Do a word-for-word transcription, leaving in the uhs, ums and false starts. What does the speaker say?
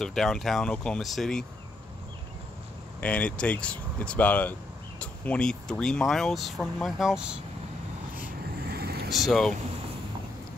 Of downtown Oklahoma City, and it takes, it's about a twenty-three miles from my house. So.